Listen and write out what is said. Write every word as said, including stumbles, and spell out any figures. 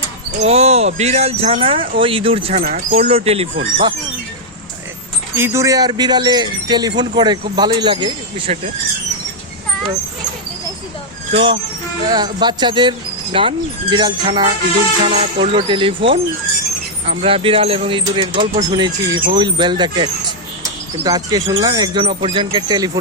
ও, বিড়াল ছানা ও ইঁদুর ছানা করলো টেলিফোন। বাহ, ইঁদুরে আর বিড়ালে টেলিফোন করে, খুব ভালোই লাগে বিষয়টা। তো আহ, বাচ্চাদের গান, বিড়াল ছানা ইঁদুর ছানা করলো টেলিফোন। আমরা বিড়াল এবং ইঁদুরের গল্প শুনেছি, Who will bell the cat, কিন্তু আজকে শুনলাম একজন অপরজনকে টেলিফোন।